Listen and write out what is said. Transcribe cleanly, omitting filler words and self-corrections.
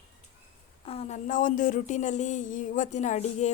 ನನ್ನ ಒಂದು ರುಟೀನಲ್ಲಿ ಇವತ್ತಿನ ಅಡುಗೆ.